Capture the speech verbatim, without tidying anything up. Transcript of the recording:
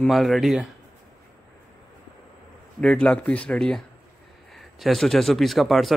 माल ready है, डेढ़ lakh piece ready है, छः सौ छः सौ पीस का पार्सल।